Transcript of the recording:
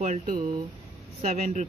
Equal to 7.